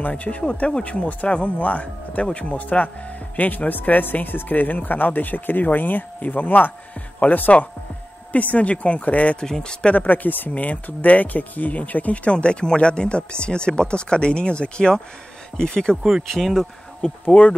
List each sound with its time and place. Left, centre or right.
0.0 s speech: left
9.4 s speech: left
10.0 s speech: left
12.3 s speech: left
16.0 s speech: centre
16.3 s speech: centre
17.3 s speech: left